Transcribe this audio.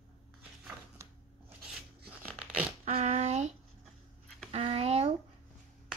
I'll.